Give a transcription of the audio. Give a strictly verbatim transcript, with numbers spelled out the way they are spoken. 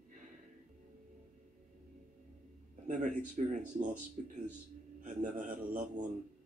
I've never experienced loss because I've never had a loved one.